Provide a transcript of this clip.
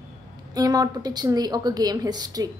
ఏం అవుట్పుట్ ఇచ్చింది? ఒక గేమ్ హిస్టరీ.